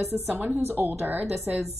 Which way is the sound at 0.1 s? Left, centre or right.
Centre.